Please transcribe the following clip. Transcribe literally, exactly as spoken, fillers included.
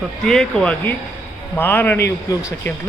ಪ್ರತ್ಯೇಕವಾಗಿ ಮಹಾರಾಣಿ ಉಪಯೋಗ್ಸೋಕ್ಕೆ ಅಂತಲೇ.